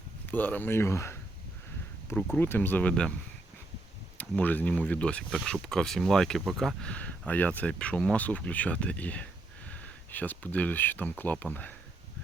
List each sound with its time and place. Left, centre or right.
0.3 s speech: left
2.4 s speech: left
4.2 s speech: left; by 6.8 s centre
6.8 s speech: centre